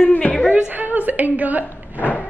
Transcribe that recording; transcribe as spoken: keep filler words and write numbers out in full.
The neighbor's house and got